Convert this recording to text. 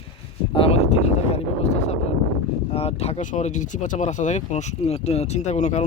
আর আমাদের 3000 গাড়ি ব্যবস্থা আছে। আপনার ঢাকা শহরে যদি চিপা চাপা রাস্তা থাকে, কোনো চিন্তা কোনো কারণ।